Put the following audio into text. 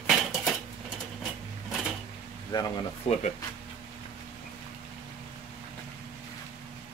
Then I'm going to flip it.